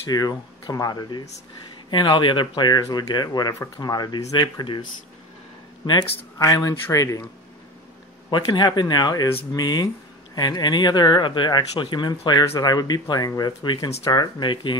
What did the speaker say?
2 commodities. And all the other players would get whatever commodities they produce. Next, island trading. What can happen now is me and any other of the actual human players that I would be playing with, we can start making